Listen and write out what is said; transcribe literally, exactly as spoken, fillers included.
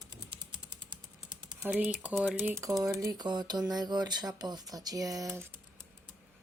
Rico, Rico, Rico to najgorsza postać jest.